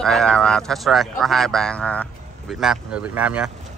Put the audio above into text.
Đây là test drive, có hai bạn Việt Nam, người Việt Nam nha.